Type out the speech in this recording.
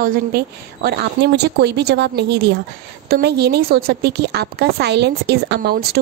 पे और आपने मुझे कोई भी जवाब नहीं दिया, तो मैं ये नहीं सोच सकती कि आपका silence is amounts to.